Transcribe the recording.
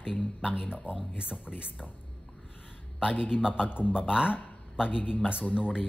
Ating Panginoong Hesukristo. Pagiging mapagkumbaba, pagiging masunurin.